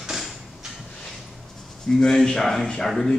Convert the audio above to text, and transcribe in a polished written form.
应该下个礼。